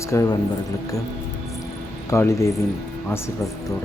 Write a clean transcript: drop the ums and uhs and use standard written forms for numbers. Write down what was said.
Subscribe அன்பர்களுக்கு காளிதேவியின் ஆசீர்வாதத்தோடு.